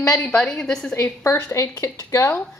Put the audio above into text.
MediBuddy. This is a first aid kit to go.